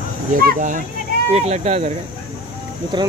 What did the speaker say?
1.10. 1,10,000 का मित्रांनो?